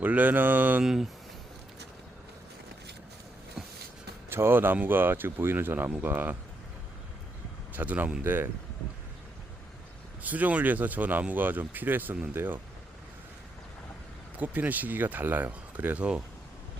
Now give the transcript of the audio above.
원래는 저 나무가, 지금 보이는 저 나무가 자두나무인데 수정을 위해서 저 나무가 좀 필요했었는데요. 꽃피는 시기가 달라요. 그래서